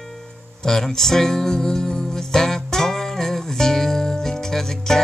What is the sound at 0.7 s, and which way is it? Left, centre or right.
Music, centre.